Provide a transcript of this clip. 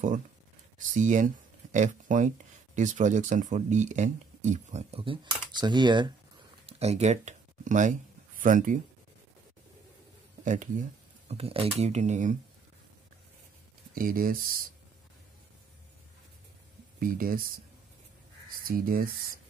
For C and F point, this projection for D and E point. Okay, so here I get my front view at here. Okay, I give the name A dash, B dash, C dash.